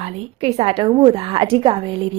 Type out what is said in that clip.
လေကိစ္စတုံးဖို့သာအဓိကပဲလေ။